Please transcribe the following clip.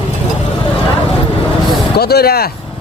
কত এটা?